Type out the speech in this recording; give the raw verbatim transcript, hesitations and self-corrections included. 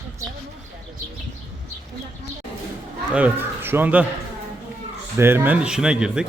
Evet, şu anda değirmenin içine girdik.